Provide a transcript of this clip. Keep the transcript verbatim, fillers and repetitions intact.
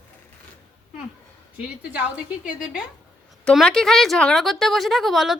হুম, ফ্রিতে যাও দেখি কে দেবে। তোমরা কি খালি ঝগড়া করতে বসে থাকো বলো?